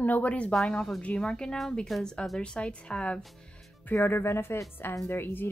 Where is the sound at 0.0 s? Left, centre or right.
Left.